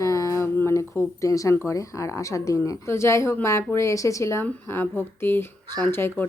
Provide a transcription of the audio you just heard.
মানে খুব টেনশান করে আর আসার দিনে। তো যাই হোক, মায়াপুরে এসেছিলাম ভক্তি সঞ্চয় করতে।